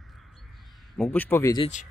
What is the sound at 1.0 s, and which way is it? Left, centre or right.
Speech, centre.